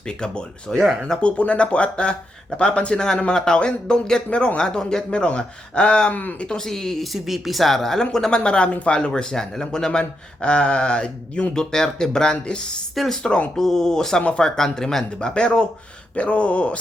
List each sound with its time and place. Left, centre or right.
0.1 s a man's voice: left
0.7 s speech: centre
1.2 s a man's voice: left
6.6 s speech: centre
7.0 s speech: centre
8.4 s a man's voice: left
9.0 s a man's voice: centre
11.5 s speech: centre
12.9 s speech: centre
13.2 s a man's voice: left
13.6 s speech: centre
14.2 s a man's voice: left
14.4 s speech: centre; by 16.7 s left